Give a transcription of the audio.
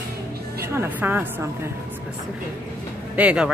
I'm trying to find something specific. There you go.